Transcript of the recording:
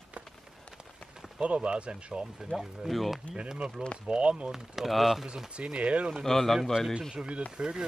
Hat aber auch seinen Charme, finde ich. Wenn immer bloß warm und am besten bis um 10 Uhr hell und in der Früh langweilig. Zwitschern schon wieder die Vögel.